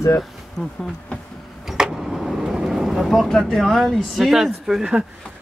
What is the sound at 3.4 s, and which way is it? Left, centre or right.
Speech, centre.